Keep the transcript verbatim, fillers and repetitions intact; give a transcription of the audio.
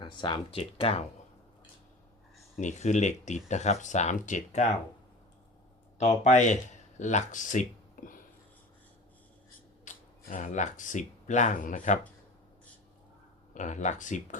สามเจ็ดเก้า นี่คือเลขติดนะครับสามเจ็ดเก้า ต่อไปหลักสิบ หลักสิบล่างนะครับ หลักสิบ